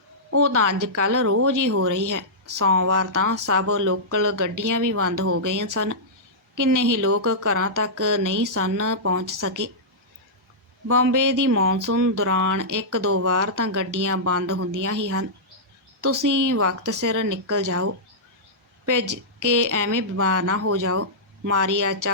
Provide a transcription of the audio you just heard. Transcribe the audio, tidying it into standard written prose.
ਉਹ ਤਾਂ ਅੱਜ ਕੱਲ੍ਹ ਰੋਜ਼ ਹੀ ਹੋ ਰਹੀ ਹੈ। ਸੋਮਵਾਰ ਤਾਂ ਸਭ ਲੋਕਲ ਗੱਡੀਆਂ ਵੀ ਬੰਦ ਹੋ ਗਈਆਂ ਸਨ। ਕਿੰਨੇ ਹੀ ਲੋਕ ਘਰਾਂ ਤੱਕ ਨਹੀਂ ਸਨ ਪਹੁੰਚ ਸਕੇ। ਬੰਬੇ ਦੀ ਮੌਨਸੂਨ ਦੌਰਾਨ ਇੱਕ ਦੋ ਵਾਰ ਤਾਂ ਗੱਡੀਆਂ ਬੰਦ ਹੁੰਦੀਆਂ ਹੀ ਹਨ। ਤੁਸੀਂ ਵਕਤ ਸਿਰ ਨਿਕਲ ਜਾਓ। ਭਿੱਜ ਕੇ ਐਵੇਂ ਬਿਮਾਰ ਨਾ ਹੋ ਜਾਓ। ਮਾਰੀਆ।